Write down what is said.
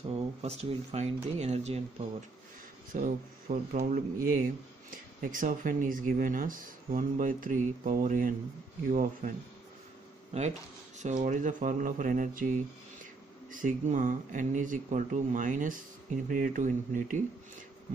So first we'll find the energy and power. So for problem A, x of n is given as 1 by 3 power n u of n, right? So what is the formula for energy? Sigma n is equal to minus infinity to infinity.